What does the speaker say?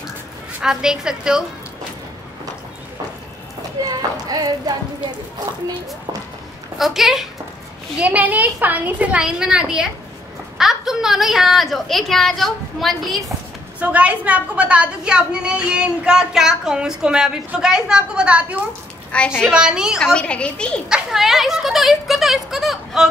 आप देख सकते हो। ओके, ये मैंने एक पानी से लाइन बना दी है। अब तुम दोनों यहाँ आ जाओ, एक यहाँ आ जाओ, one please. So guys मैं आपको बता दूं कि आपने ने ये इनका क्या कहूँ इसको मैं अभी। तो गाइस मैं आपको बताती हूँ, शिवानी और रह गई थी। इसको तो, इसको तो, इसको तो।